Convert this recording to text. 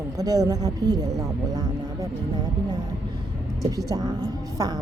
ลวงพ่อเดิมนะคะ พี่เหรียญหล่อโบราณนะแบบนี้นะพี่นะ เจ็บพี่จ้าฝา